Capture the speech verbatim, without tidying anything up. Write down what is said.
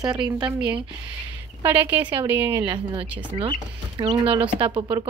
Serrín también, para que se abriguen en las noches, ¿no? Aún no los tapo por